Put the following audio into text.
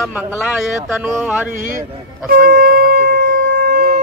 मंगलाय तनो हरि। अखंड।